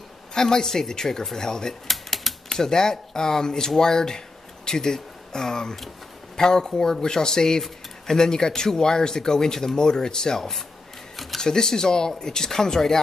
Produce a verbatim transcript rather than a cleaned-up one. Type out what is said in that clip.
I might save the trigger for the hell of it. So that um, is wired to the um, power cord, which I'll save, and then you got two wires that go into the motor itself. So this is all, it just comes right out.